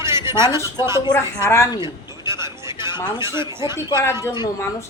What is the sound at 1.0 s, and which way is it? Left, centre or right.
Speech, centre.